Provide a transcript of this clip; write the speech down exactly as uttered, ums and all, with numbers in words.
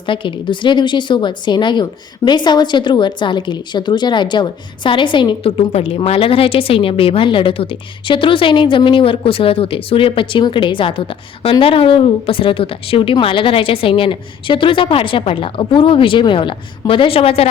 केली. दुसऱ्या दिवशी सोबत सेना घेऊन बेसावध शत्रूवर चाल केली. शत्रूच्या राज्यावर सारे सैनिक तुटून पडले. मालाधराचे सैन्य बेभान लढत होते. शत्रू सैनिक जमिनीवर कोसळत होते. सूर्य पश्चिमेकडे जात होता. अंधार हळूहळू पसरत होता. शेवटी मालाधराच्या सैन्यानं शत्रूचा फाडशा पडला. अपूर्व विजय मिळवला. बदश्रवाचा.